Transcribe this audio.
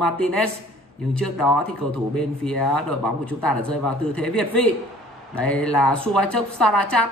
Martinez. Nhưng trước đó thì cầu thủ bên phía đội bóng của chúng ta đã rơi vào tư thế việt vị. Đây là Supachok Sarachat.